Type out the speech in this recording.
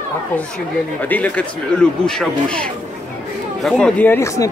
La position ديالي. هذه اللي كتسمعوا le bouche à bouche. الفم ديالي خصني.